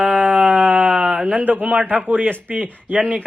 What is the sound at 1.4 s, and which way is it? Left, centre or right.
A man's voice, right.